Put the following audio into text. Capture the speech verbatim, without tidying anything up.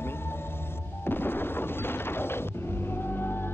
Me?